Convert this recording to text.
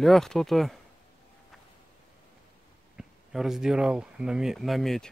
Кто-то раздирал на медь.